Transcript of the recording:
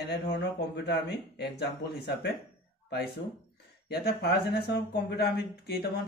এনেধৰণৰ কম্পিউটাৰ আমি এক্সাম্পল হিচাপে পাইছোঁ। ইয়াতে first generation computer আমি কেইটামান।